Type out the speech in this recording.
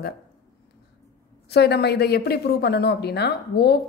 So நம்ம இதை எப்படி ப்ரூவ் பண்ணணும் அப்படின்னா, OP.